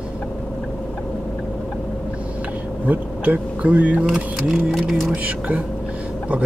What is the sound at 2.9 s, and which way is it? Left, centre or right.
Speech, right.